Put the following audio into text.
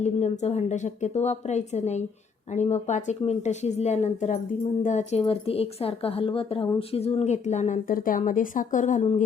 ॲल्युमिनियमचं भांडं शक्यतो वापरायचं नाही. आणि मग 5-1 मिनटं शिजल्यानंतर अगदी मंद आचेवरती एकसारखं हलवत राहून शिजवून घेतल्यानंतर त्यामध्ये साखर घालून.